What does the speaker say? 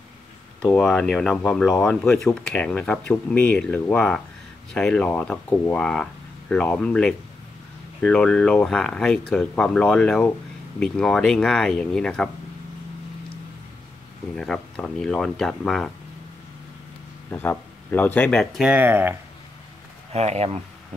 ตัวเหนี่ยวนำความร้อนเพื่อชุบแข็งนะครับชุบมีดหรือว่าใช้หล่อตะกั่ว หลอมเหล็กลนโลหะให้เกิดความร้อนแล้วบิดงอได้ง่ายอย่างนี้นะครับ นี่นะครับตอนนี้ร้อนจัดมาก นะครับเราใช้แบตแค่ 5 แอมป์